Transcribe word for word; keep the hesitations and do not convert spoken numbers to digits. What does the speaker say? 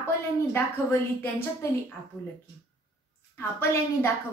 आपल्यांनी दाखवली त्यांच्यातली आपुलकी, आपल्यांनी दाखव.